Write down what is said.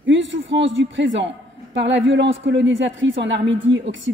Une souffrance du présent par la violence colonisatrice en Arménie.